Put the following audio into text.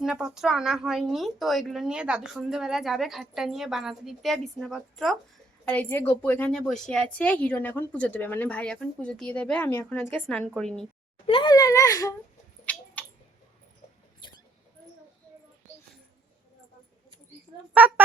বিছানাপত্র আনা হয়নি, তো এগুলো নিয়ে দাদু সন্ধ্যেবেলা যাবে খাটটা নিয়ে বানাতে দিতে বিছানাপত্র। আর এই যে গপু এখানে বসে আছে, হিরণ এখন পুজো দেবে, মানে ভাই এখন পুজো দিয়ে দেবে। আমি এখন আজকে স্নান করিনি। লা লা লা। পাপা।